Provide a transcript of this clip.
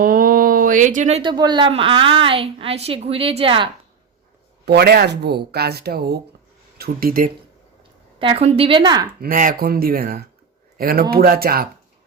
ও, এই জন্যই তো বললাম আয় আয়, সে ঘুরে যা। পরে আসবো, কাজটা হোক ছুটিতে। তা এখন দিবে না? না, এখন দিবে না, এখানে পুরা চাপ।